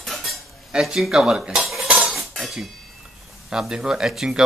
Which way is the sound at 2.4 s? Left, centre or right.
Centre.